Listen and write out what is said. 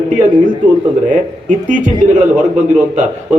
ಗಟ್ಟಿಯಾಗಿ ನಿಲ್ತು ಅಂತಂದ್ರೆ, ಇತ್ತೀಚಿನ ದಿನಗಳಲ್ಲಿ ಹೊರಗೆ ಬಂದಿರುವಂತ.